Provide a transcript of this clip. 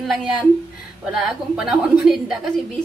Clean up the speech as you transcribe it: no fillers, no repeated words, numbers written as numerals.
Lang yan. Wala akong panahon maninda kasi busy.